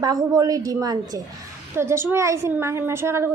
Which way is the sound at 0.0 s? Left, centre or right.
Centre.